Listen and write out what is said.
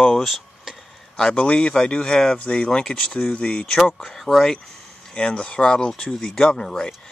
Hose. I believe I do have the linkage to the choke right and the throttle to the governor right.